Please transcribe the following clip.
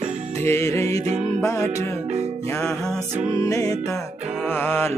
धेरै दिनबाट यहाँ सुन्ने त कालो।